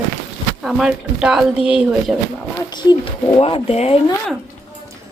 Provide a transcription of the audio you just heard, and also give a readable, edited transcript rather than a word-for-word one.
আমার ডাল দিয়েই হয়ে যাবে। বাবা কি ধোয়া দেয় না।